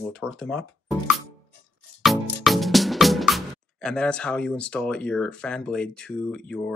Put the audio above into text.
We'll torque them up. And that's how you install your fan blade to your